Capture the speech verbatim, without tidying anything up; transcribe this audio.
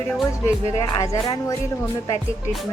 Videos वेगवेगळ्या आजारांवरील homeopathic treatment.